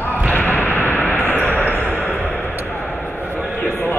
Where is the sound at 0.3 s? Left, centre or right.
Left.